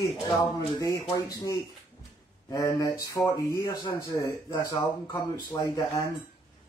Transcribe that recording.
The album of the day, Whitesnake, and it's 40 years since this album come out, Slide It In.